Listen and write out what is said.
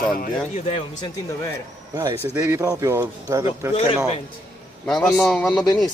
Soldi, eh? Io devo, mi sento in dovere. Dai, se devi proprio, perché no? Ma vanno benissimo.